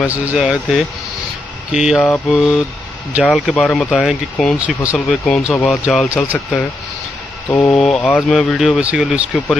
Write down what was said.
Message आए थे कि आप जाल के बारे में बताएं कि कौन सी फसल पे कौन सा बात जाल चल सकता है। तो आज मैं वीडियो बेसिकली उसके ऊपर।